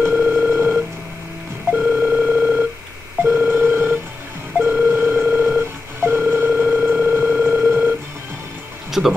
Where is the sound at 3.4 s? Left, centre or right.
Right.